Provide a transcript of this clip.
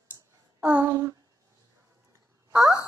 Oh.